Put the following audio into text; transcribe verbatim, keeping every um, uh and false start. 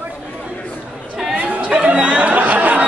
Turn, turn around.